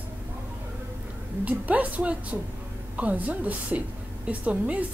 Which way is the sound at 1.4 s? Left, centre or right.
Right.